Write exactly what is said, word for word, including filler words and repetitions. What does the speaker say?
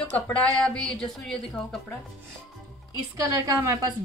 जो कपड़ा है अभी जसू ये दिखाओ कपड़ा, इस कलर का हमारे पास।